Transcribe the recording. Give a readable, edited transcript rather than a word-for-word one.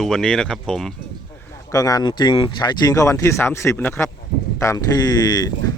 ดูวันนี้นะครับผม ก็งานจริงฉายจริงก็วันที่ 30 นะครับ ตามที่